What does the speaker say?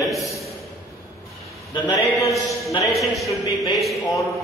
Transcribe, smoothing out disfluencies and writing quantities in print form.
The narration should be based on